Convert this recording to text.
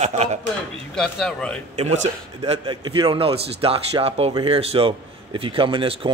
Stroke baby, you got that right. And what's it, if you don't know, this is Doc's shop over here. So if you come in this corner,